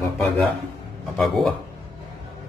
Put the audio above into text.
Apagar. Apagou?